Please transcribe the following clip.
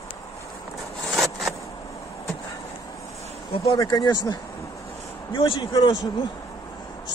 Лопата, конечно, не очень хорошая, но